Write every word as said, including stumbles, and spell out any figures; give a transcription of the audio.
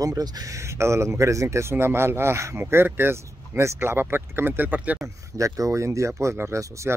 Hombres, lado de las mujeres dicen que es una mala mujer, que es una esclava prácticamente del patriarcado, ya que hoy en día pues las redes sociales.